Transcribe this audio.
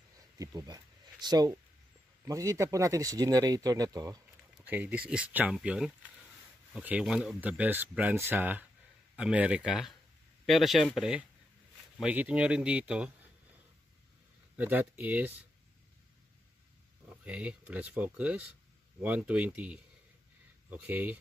Di po ba? So, makikita po natin this generator na to. Okay, this is Champion. Okay, one of the best brands sa Amerika. Pero syempre, makikita nyo rin dito na that is, okay, let's focus, 120. Okay.